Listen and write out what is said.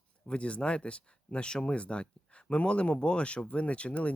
Ви дізнаєтесь, на що ми здатні. Ми молимо Бога, щоб ви не чинили.